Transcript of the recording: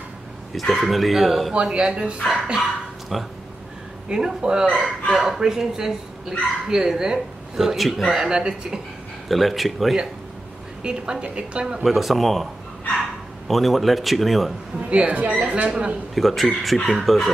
It's definitely For the other side. Huh? You know, for the operation says like here, is it? So The cheek, for another cheek. The left cheek, right? Yeah. Eh, the panjat, they climb up. Where got some more? Only what left cheek only what? Yeah, left Yeah, left cheek lah. Only. He got three pimples.